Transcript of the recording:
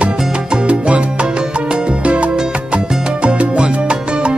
1. 1.